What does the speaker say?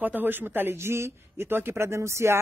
Cota Roxo Mutaledi e tô aqui para denunciar.